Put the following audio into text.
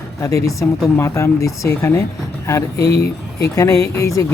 তাদের ইচ্ছে মতো মাতাম দিচ্ছে এখানে। আর এখানে এই যে।